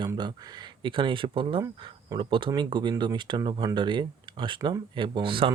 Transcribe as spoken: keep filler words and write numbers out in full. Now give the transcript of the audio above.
আমরা এখানে এসে পড়লাম। আমরা প্রথমেই গোবিন্দ মিষ্টান্ন ভাণ্ডারে আসলাম এবং।